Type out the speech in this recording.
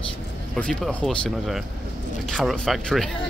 Or if you put a horse in, I don't know, a carrot factory.